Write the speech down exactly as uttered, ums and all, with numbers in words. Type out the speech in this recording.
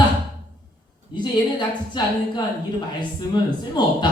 이제 얘네 나 듣지 않으니까 이 말씀은 쓸모없다.